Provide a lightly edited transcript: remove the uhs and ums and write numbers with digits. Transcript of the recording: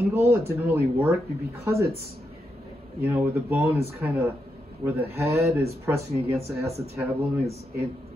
Angle, it didn't really work because it's, you know, the bone is kind of where the head is pressing against the acetabulum is.